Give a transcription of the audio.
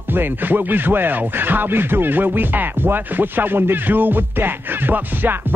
Where we dwell, how we do, where we at, what y'all want to do with that? Buckshot.